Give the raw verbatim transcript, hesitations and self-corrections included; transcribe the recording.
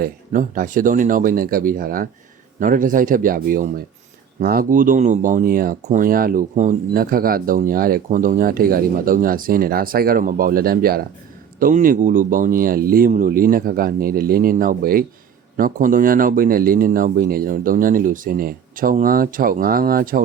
နော်ဒါရှစ်သုံးနှစ်နောက်ပိတ်နဲ့ကပ်ပေးထားတာ။နောက်တစ် site ထပ်ပြပေးအောင်မယ်ငါးကိုးသုံးလို့ပေါင်းခြင်းကခွန်ရလို့ခွန်နက်ခက်ကသုံးညတဲ့ခွန်သုံးညထိတ်ကဒီမှာသုံးညဆင်းတယ်ဒါ site ကတော့မပေါက်လက်တန်းပြတာ။သုံးနှစ်ကိုလို့ပေါင်းခြင်းကလေးမလို့လေးနက်ခက်ကနေတဲ့လေးနှစ်နောက်ပိတ်နော်ခွန်သုံးညနောက်ပိတ်နဲ့လေးနှစ်နောက်ပိတ်နဲ့ကျွန်တော်သုံးညနှစ်လို့ဆင်းတယ်ခြောက် ငါး ခြောက် ငါး ငါး ခြောက်။